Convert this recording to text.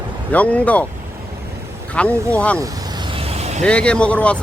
영덕 강구항 대게 먹으러 왔습니다.